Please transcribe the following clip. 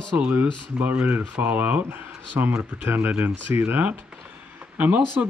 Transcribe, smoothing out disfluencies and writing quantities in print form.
Also loose, about ready to fall out, so I'm going to pretend I didn't see that. I'm also